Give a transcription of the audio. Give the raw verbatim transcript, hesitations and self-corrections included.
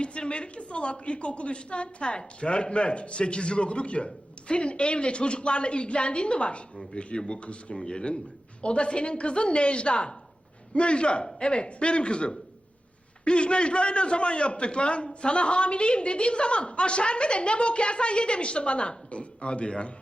Bitirmedi ki salak, ilkokul üçten terk. Terk merk. Sekiz yıl okuduk ya. Senin evle çocuklarla ilgilendiğin mi var? Peki bu kız kim, gelin mi? O da senin kızın Necla. Necla. Evet. Benim kızım. Biz Necla'yı ne zaman yaptık lan? Sana hamileyim dediğim zaman aşerme de ne bok yersen ye demiştin bana. Hadi ya.